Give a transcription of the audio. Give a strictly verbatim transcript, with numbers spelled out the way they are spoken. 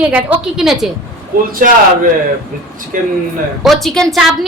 গেছে। ও কি কিনেছে? কুলচা আর চিকেন। ও চিকেন চাপ।